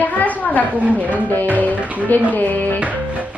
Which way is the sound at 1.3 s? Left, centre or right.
Left.